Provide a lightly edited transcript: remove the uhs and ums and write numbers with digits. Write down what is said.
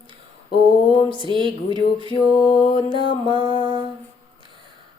ഓം ശ്രീ ഗുരുഭ്യോ നമഃ.